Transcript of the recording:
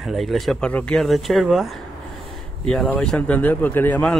La iglesia parroquial de Chelva, y ahora vais a entender por qué le llaman